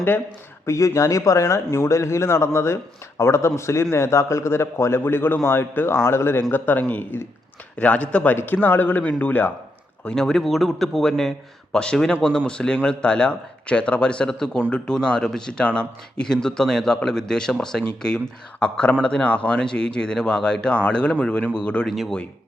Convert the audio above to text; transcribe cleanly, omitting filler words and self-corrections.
ഇപ്പോൾ ഞാനീ പറയണ ന്യൂഡൽഹിയിൽ നടന്നത് അവിടുത്തെ മുസ്ലിം നേതാക്കൾക്കെതിരെ കൊലവിളികളുമായിട്ട് ആളുകൾ രംഗത്തിറങ്ങി. രാജ്യത്തെ ഭരിക്കുന്ന ആളുകൾ മിണ്ടൂല, പിന്നെ അവർ വീട് വിട്ടു പോവന്നെ. പശുവിനെ കൊന്ന് മുസ്ലിങ്ങൾ തല ക്ഷേത്ര പരിസരത്ത് കൊണ്ടിട്ടു എന്ന് ആരോപിച്ചിട്ടാണ് ഈ ഹിന്ദുത്വ നേതാക്കൾ വിദ്വേഷം പ്രസംഗിക്കുകയും ആക്രമണത്തിന് ആഹ്വാനം ചെയ്യുകയും ചെയ്തതിന്റെ ഭാഗമായിട്ട് ആളുകൾ മുഴുവനും വീടൊഴിഞ്ഞു പോയി.